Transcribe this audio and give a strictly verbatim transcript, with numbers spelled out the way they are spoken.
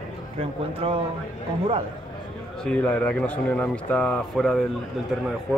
Reencuentro con Jurado. Sí, la verdad que nos une una amistad fuera del, del terreno de juego.